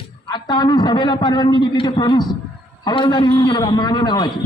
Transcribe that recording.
आता आम्ही सभेला परवानगी घेतली, ते पोलीस हवालदार येऊन गेले बा, माने नावाचे.